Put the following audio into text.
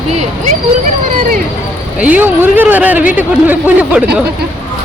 ஐயோ, முருகர் வராரு, வீட்டுக்கு கொண்டு போய் பூஜை போடுங்க.